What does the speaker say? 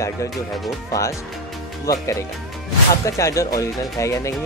Charger जो है वो फास्ट वर्क करेगा। आपका चार्जर ओरिजिनल है या नहीं।